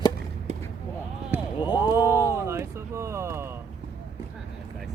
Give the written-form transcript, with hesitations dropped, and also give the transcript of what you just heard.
오, nice 서브. Nice.